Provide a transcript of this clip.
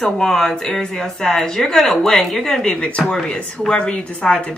Of Wands, Aries, Leo, Sag. You're going to win. You're going to be victorious, whoever you decide to